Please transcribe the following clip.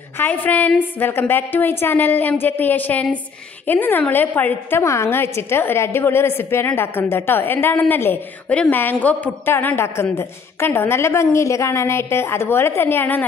Hi friends, welcome back to my channel MJ Creations. ഇന്ന് നമ്മൾ പഴുത്ത മാങ്ങ വെച്ചിട്ട് ഒരു അടിപൊളി റെസിപ്പിയാണ് ഉണ്ടാക്കുന്നത് കേട്ടോ. എന്താണെന്നല്ലേ, ഒരു മാംഗോ പുട്ടാണ് ഉണ്ടാക്കുന്നത്. കണ്ടോ, നല്ല ഭംഗിയില്ലേ കാണാനായിട്ട്? അതുപോലെ തന്നെയാണ്.